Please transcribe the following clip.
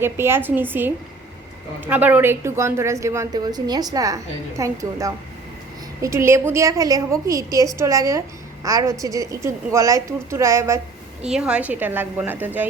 পেঁয়াজ নিছি, আবার ওর একটু গন্ধরাজ লেবু আনতে বলছি, নিয়ে আসলা? Thank you, দাও। একটু লেবু দিয়া খাইলে হবো কি টেস্টও লাগে, আর হচ্ছে যে একটু গলায় তুরতুরায় বা ইয়ে হয় সেটা লাগবো না। তো যাই।